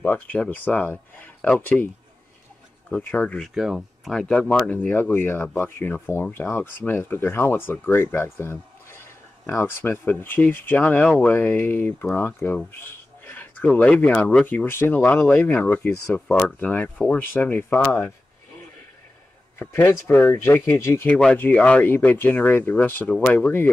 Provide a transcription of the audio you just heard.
Bucks, Chebasai, LT. Go Chargers, go. All right, Doug Martin in the ugly Bucks uniforms. Alex Smith, but their helmets look great back then. Alex Smith for the Chiefs. John Elway, Broncos. Let's go Le'Veon rookie. We're seeing a lot of Le'Veon rookies so far tonight. 475. For Pittsburgh, JKG, KYGR, eBay generated the rest of the way. We're going to get